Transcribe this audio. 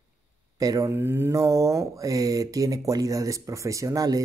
pero no tiene cualidades profesionales.